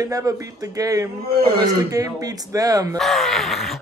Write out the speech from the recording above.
They never beat the game unless the game beats them.